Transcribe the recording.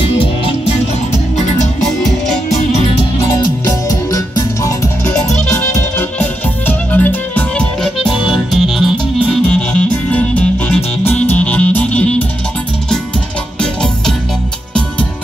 (no speech)